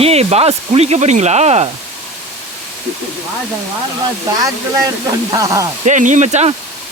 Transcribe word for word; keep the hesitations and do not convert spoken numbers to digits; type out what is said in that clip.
ஏய் பாஸ், குளிக்க போறீங்களா? ஏய் நீ மச்சான்.